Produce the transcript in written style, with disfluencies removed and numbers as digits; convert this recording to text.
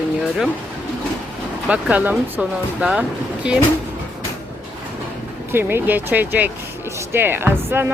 Oynuyorum. Bakalım sonunda kim kimi geçecek. İşte Aslan.